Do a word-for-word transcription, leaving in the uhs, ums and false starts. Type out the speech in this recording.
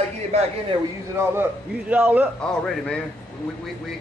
Get it back in there. We use it all up. Use it all up? Already, man. We, we, we.